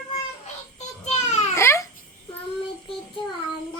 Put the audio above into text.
Mummy വേണ്ട.